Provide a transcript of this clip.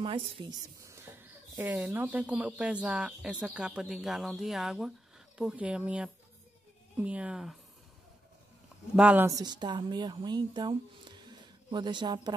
Mais fiz. Não tem como eu pesar essa capa de galão de água, porque a minha balança está meio ruim, então vou deixar pra